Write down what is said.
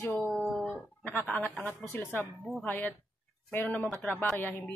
Nakakaangat-angat po sila sa buhay at meron naman trabaho kaya hindi.